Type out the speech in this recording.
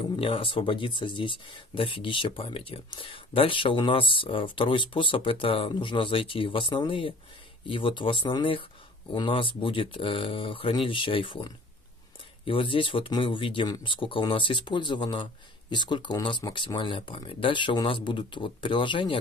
У меня освободится здесь дофигища памяти. Дальше у нас второй способ, это нужно зайти в основные. И вот в основных у нас будет хранилище iPhone. И вот здесь вот мы увидим, сколько у нас использовано и сколько у нас максимальная память. Дальше у нас будут вот приложения.